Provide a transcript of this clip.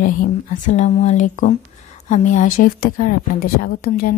রহিম। আসসালামু আলাইকুম। আমি আয়েশা ইফতেখার আপনাদের স্বাগতম জানাই।